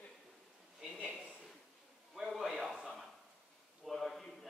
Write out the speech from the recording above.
Hey, Nix, where were you all summer? What are you?